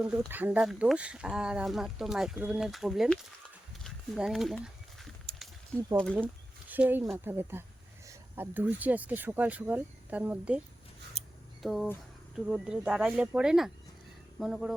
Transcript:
ঠান্ডার দোষ, আর আমার তো মাইক্রোওভেনের প্রবলেম, জানি না কি প্রবলেম, সেই মাথা ব্যথা। আর ধুইছি আজকে সকাল সকাল, তার মধ্যে তো একটু রোদ্রে দাঁড়াইলে পড়ে না, মনে করো।